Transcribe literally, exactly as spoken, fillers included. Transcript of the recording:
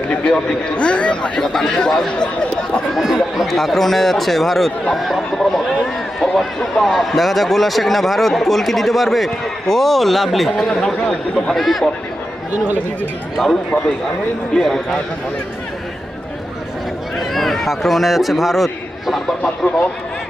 আক্রমণে যাচ্ছে ভারত, দেখা যাক গোল আসে কিনা। ভারত গোল কি দিতে পারবে? ও লাভলি। আক্রমণে যাচ্ছে ভারত।